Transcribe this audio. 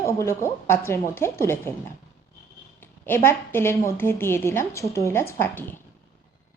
ওগুলোকেও পাত্রের মধ্যে তুলে ফেললাম। এবার তেলের মধ্যে দিয়ে দিলাম ছোটো এলাচ ফাটিয়ে।